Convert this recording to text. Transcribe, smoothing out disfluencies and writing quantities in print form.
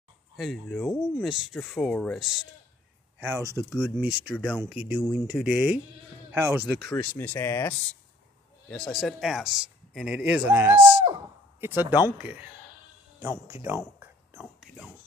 Hello, Mr. Forrest. How's the good Mr. Donkey doing today? How's the Christmas ass? Yes, I said ass, and it is an ass. It's a donkey. Donkey donk, donkey donk.